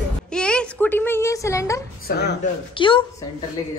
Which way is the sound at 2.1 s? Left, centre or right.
Left.